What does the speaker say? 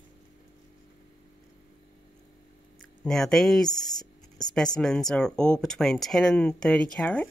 Now these specimens are all between 10 and 30 carats.